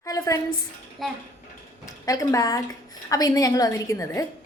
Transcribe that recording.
Hello friends, welcome back. അപ്പോൾ ഇന്ന് ഞങ്ങൾ വന്നിരിക്കുന്നത്